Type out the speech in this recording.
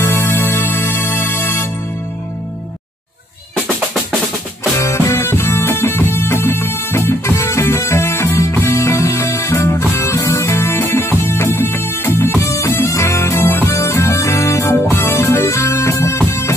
(no speech)